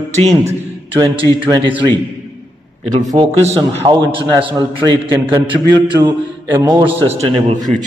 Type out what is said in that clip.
15th, 2023. It will focus on how international trade can contribute to a more sustainable future.